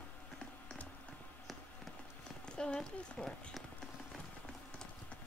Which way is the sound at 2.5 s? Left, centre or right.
Centre.